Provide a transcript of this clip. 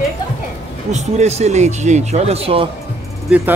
Costura excelente, gente. Olha só o detalhe.